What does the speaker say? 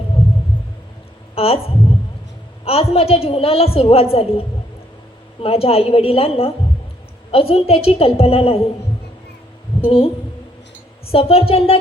आज माझ्या जीवनाला सुरुवात झाली. माझ्या आईवडिलांना अजून त्याची कल्पना नाही. मी सफरचंदा.